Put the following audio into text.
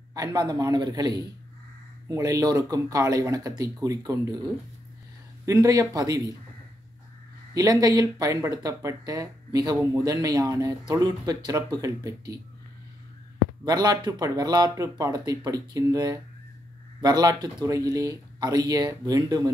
அன்பார்ந்த மாணவர்களே, உங்கள் எல்லோருக்கும் காலை வணக்கத்தை கூறிக்கொண்டு இன்றைய பதிவில் இலங்கையில் பயன்படுத்தப்பட்ட மிகவும் முதன்மையான தொழில்நுட்ப சிறப்புகள் பற்றி வரலாற்று பாடத்தை படிக்கின்ற வரலாற்றுத் துறையிலே அறிய வேண்டும்.